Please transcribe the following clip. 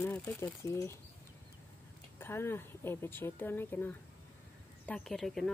Nè, cái chỗ gì khá nè, để bị chế tôi nè cái nó ta kia rồi cái nó.